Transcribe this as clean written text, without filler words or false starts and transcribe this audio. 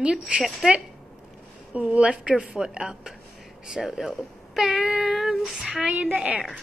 When you chip it, lift your foot up so it'll bounce high in the air.